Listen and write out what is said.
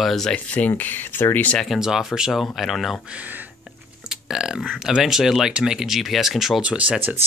Was, I think, 30 seconds off or so. I don't know. Eventually, I'd like to make it GPS controlled so it sets